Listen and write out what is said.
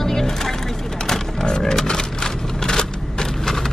Let me get your card and receipt back. Alright.